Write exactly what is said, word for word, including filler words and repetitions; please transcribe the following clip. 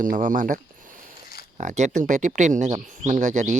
มาประมาณสัก เจ็ดถึงแปดสิบเซนนะครับมันก็จะดี